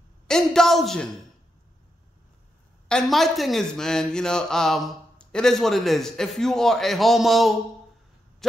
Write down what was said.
Indulging. And my thing is, man, you know, it is what it is. If you are a homo,